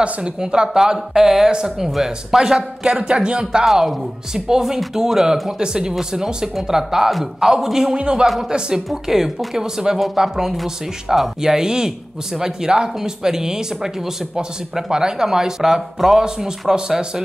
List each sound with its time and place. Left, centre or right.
0.0 s speech: right
3.0 s speech: right
3.6 s speech: centre